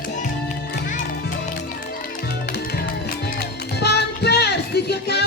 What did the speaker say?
Пан Персик, яке